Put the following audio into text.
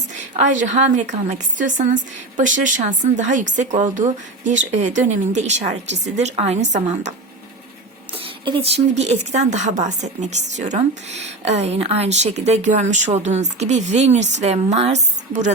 Ayrıca hamile kalmak istiyorsanız başarı şansının daha yüksek olduğu bir döneminde işaretçisidir aynı zamanda. Evet, şimdi bir etkiden daha bahsetmek istiyorum. Yine aynı şekilde görmüş olduğunuz gibi Venüs ve Mars burada.